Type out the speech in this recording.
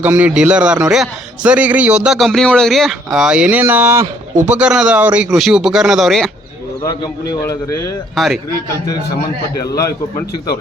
Company dealer ಅದಾರ ನೋಡ್ರಿ. Sir, ಈಗ ರೀ ಯೋಧಾ ಕಂಪ್ನಿ ಒಳಗೆ ರೀ ಏನೇನು ಉಪಕರಣ ಅದಾವ್ರಿ, ಕೃಷಿ ಉಪಕರಣ ಅದಾವ್ರಿ? ಯೋಧಾ ಕಂಪ್ನಿ ಒಳಗ್ರಿ ಹಾಂ ರೀ. ಅಗ್ರಿಕಲ್ಚರ್ ಸಂಬಂಧಪಟ್ಟ ಎಲ್ಲಾ ಎಕ್ವಿಪ್ಮೆಂಟ್ ಸಿಗ್ತಾವ್ರಿ.